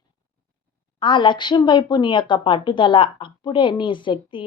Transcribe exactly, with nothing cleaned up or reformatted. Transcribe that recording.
ఆ లక్ష్యం వైపు నీ యొక్క పట్టుదల, అప్పుడే నీ శక్తి.